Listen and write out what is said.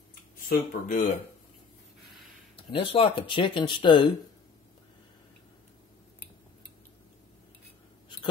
Super good. And it's like a chicken stew. It's